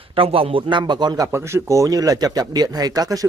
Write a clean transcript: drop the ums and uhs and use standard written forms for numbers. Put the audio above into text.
Trong vòng một năm bà con gặp các sự cố như là chập chập điện hay các cái sự.